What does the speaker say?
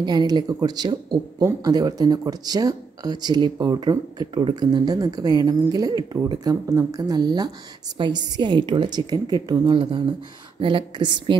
ഞാനിതിലേക്ക് കുറച്ച് ഉപ്പും അതേപോലെ തന്നെ കുറച്ച് ചില്ലി പൗഡറും ഇട്ട് കൊടുക്കുന്നുണ്ട്. നിങ്ങൾക്ക് വേണമെങ്കിൽ ഇട്ട് കൊടുക്കാം. അപ്പം നമുക്ക് നല്ല സ്പൈസി ആയിട്ടുള്ള ചിക്കൻ കിട്ടുമെന്നുള്ളതാണ്. നല്ല ക്രിസ്പി.